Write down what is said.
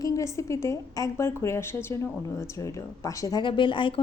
রেসিপিতে একবার ঘুরে আসার জন্য অনুরোধ রইল। পাশে থাকা বেল আইকন।